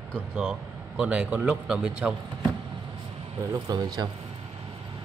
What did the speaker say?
Cửa gió. Con này con lốc nằm bên trong. Lốc nằm bên trong.